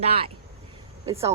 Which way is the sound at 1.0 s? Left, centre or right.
Centre.